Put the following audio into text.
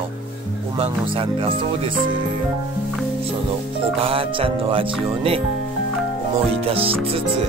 お孫さんだそうです。そのおばあちゃんの味をね、思い出しつつ。